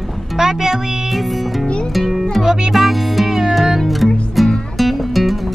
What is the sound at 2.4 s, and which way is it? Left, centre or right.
Speech, centre.